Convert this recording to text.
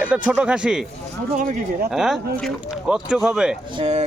এটা ছোট খাসি। হ্যাঁ, কতটুক হবে?